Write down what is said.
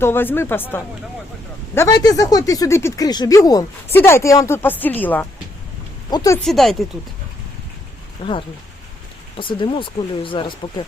То возьми, постав. Давайте заходьте сюди під кришу, бігом. Сідайте, я вам тут постелила. Ото сідайте тут. Гарно. Посидимо з Колею зараз, поки.